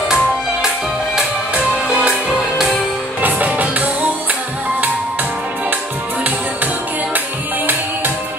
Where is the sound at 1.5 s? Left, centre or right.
Right.